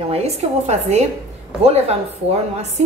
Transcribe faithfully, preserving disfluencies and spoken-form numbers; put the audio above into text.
Então é isso que eu vou fazer. Vou levar no forno assim.